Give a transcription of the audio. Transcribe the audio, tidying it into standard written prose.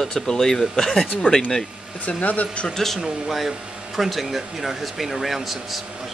To believe it, but it's pretty neat. It's another traditional way of printing that, you know, has been around since, I